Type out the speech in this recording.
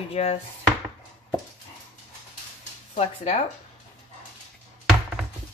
You just flex it out.